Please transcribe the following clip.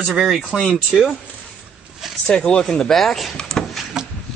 Are very clean too. Let's take a look in the back.